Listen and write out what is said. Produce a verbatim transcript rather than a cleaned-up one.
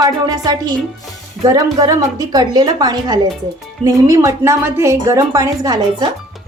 वाढवण्यासाठी गरम गरम अगदी कडलेलं पाणी घालायचं. नेहमी मटणामध्ये गरम पाणीच घालायचं.